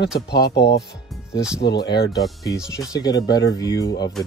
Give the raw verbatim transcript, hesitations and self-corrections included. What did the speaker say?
To pop off this little air duct piece just to get a better view of the